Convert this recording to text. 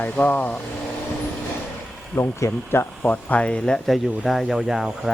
ก็ ลงเข็มจะปลอดภัยและจะอยู่ได้ยาวๆครับ